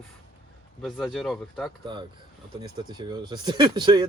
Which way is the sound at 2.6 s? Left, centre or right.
Centre.